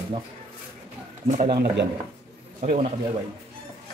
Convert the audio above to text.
No? Ano na kailangan lagyan? Okay, una ka DIY.